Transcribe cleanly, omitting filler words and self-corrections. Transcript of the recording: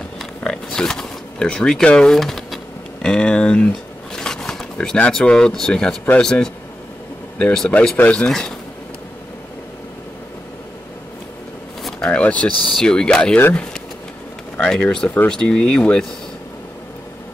Alright, so there's Rico, and there's Natsuo, the student council president. There's the vice president. Alright, let's just see what we got here. Alright, here's the first DVD with